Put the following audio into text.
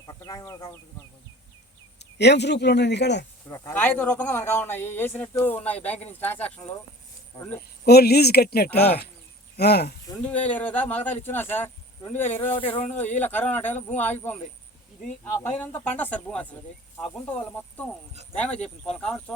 ఏం ప్రూఫ్లు ఉన్నాయి ఇక్కడ? కాగితం రూపంగా మనకు ఉన్నాయి, వేసినట్టు ఉన్నాయి బ్యాంక్ నుంచి ట్రాన్సాక్షన్లు. ఓ, లీజు కట్టినట్టా? 2020 దాకా మగతాలు ఇచ్చినా సార్. 2021, 22 ఇలా కరోనా టైంలో భూమి ఆగిపోయింది. ఇది ఆ పైన అంతా పంట సార్ భూమి. అసలు అది ఆ గుంట వల్ల మొత్తం డ్యామేజ్ అయిపోయింది పొలం కాబట్టి.